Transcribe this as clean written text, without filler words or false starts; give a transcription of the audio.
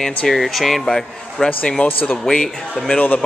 Anterior chain by resting most of the weight, the middle of the